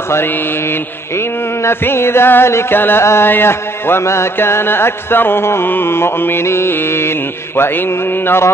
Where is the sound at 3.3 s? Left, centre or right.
Left.